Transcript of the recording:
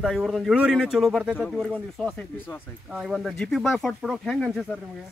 ಇವ್ರದೊಂದು ಇಳುವರಿನೂ ಚಲೋ ಬರ್ತೈತೆ ಅಂತ ಇವ್ರಿಗೆ ಒಂದು ವಿಶ್ವಾಸ ಐತಿ. ವಿಶ್ವಾಸ ಐತಿ. ಈ ಒಂದು GP by ಫಟ್ ಪ್ರಾಡಕ್ಟ್ ಹೆಂಗೆ ಅನ್ಸುತ್ತೆ ಸರ್ ನಿಮಗೆ?